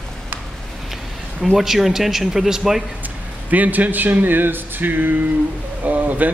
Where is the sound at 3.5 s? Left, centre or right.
Right.